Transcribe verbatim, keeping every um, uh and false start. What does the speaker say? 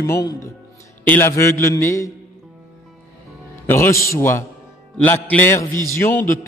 Monde, et l'aveugle-né reçoit la claire vision de